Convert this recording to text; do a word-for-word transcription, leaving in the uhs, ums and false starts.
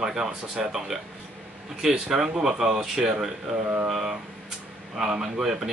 Mereka selesai atau enggak. Oke, sekarang gue bakal share uh, pengalaman gue ya.